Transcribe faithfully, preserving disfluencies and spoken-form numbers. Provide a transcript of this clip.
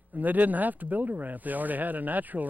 And they didn't have to build a ramp. They already had a natural